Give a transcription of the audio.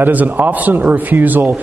That is an obstinate refusal.